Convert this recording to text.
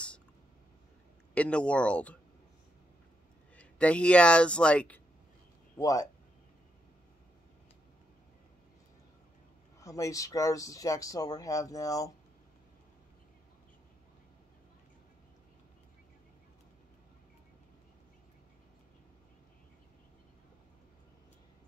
In the world. That he has, like, what? How many subscribers does Jack Silver have now?